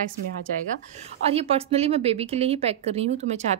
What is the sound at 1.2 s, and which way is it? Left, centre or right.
Speech, centre.